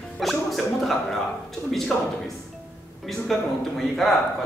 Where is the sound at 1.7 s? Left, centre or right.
Centre.